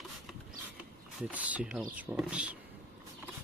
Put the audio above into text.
Let's see how it works.